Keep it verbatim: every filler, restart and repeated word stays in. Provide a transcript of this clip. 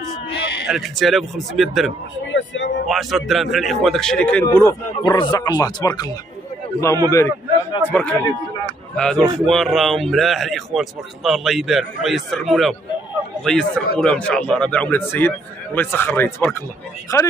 على ثلاثة آلاف وخمسمية درهم وعشرة دراهم. حنا الاخوان داكشي اللي كاين نقولوه والرزاق الله تبارك الله، اللهم بارك تبارك الله. هادو الاخوان راهم ملاح الاخوان تبارك الله، الله يبارك، الله يسر مولاهم، الله يسر مولاهم ان شاء الله. راه باعهم ولاد السيد، الله يسخر ليه تبارك الله. خالد.